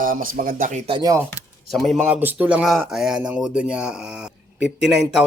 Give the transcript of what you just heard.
Mas maganda kita nyo. Sa may mga gusto lang ha, ayan ang udo niya, 59,000.